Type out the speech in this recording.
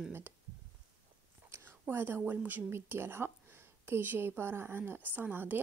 وهذا هو المجمد ديالها، كيجي عبارة عن صناديق.